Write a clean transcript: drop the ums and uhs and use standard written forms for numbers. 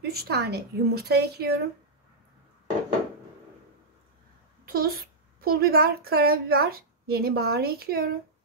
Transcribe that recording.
3 tane yumurta ekliyorum. Tuz, pul biber, karabiber, yeni bahar ekliyorum.